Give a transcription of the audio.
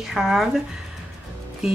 Have the